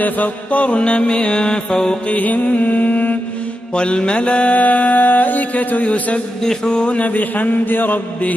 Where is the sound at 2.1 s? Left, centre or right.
Left.